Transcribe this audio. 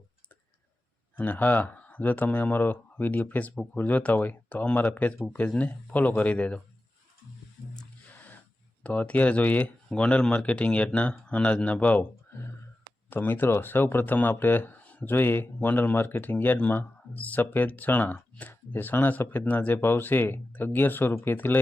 અને હા, જો તમે અમારો વીડિયો ફેસબુક પર જોતા હોય તો અમારા ફેસબુક પેજને ફોલો કરી દેજો. તો અત્યારે જોઈએ ગોંડલ માર્કેટિંગ યાર્ડના અનાજના ભાવ. તો મિત્રો, સૌ પ્રથમ આપણે જોઈએ ગોંડલ માર્કેટિંગ યાર્ડમાં સફેદ ચણા. જે ચણા સફેદના જે ભાવ છે 1100 રૂપિયાથી લઈ.